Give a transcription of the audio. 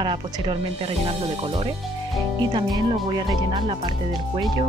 Para posteriormente rellenarlo de colores. Y también lo voy a rellenar la parte del cuello.